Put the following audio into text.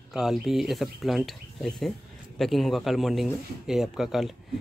कल भी ये सब प्लांट ऐसे पैकिंग होगा कल मॉर्निंग में। ये आपका कल।